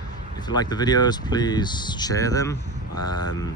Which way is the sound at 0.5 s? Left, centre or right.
Centre.